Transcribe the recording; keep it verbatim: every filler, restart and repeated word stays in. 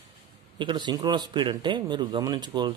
ఇక్కడ synchronous speed అంటే మీరు గమనించుకోవాల్సిన.